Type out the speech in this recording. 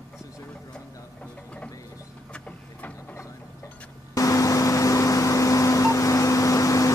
Since they were drawn down close to the base, they could done simultaneously.